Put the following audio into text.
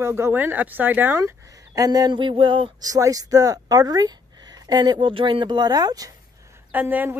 We'll go in upside down, and then we will slice the artery, and it will drain the blood out. And then